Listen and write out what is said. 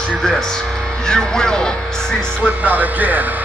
You this, you will see Slipknot again.